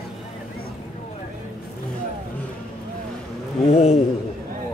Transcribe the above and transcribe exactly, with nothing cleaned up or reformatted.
おお。